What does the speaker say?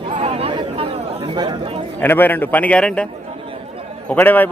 82. పని గ్యారంటీ? ఒకటే వైపు.